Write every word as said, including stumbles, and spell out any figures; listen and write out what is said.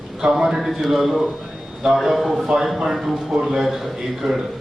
Kamareddy జిల్లాలో దాదాపు five point two four lakh acre.